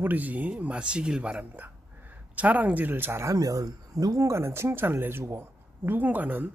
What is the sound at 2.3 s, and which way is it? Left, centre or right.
Speech, right.